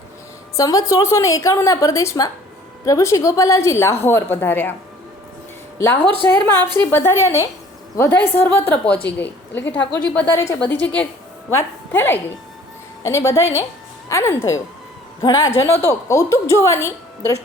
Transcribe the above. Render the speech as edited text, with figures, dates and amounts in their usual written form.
સંવત 1691ના પરદેશમાં પ્રભુ શ્રી ગોપાલલાલજી લાહોર પધાર્યા. લાહોર શહેરમાં આપશ્રી પધાર્યાને વધાઈ સર્વત્ર પહોંચી ગઈ. એટલે કે ઠાકોરજી પધારે છે, બધી જગ્યાએ વાત ફેલાઈ ગઈ અને બધાને આનંદ થયો. ઘણા જનો તો કૌતુક જોવાની દ્રષ્ટિ.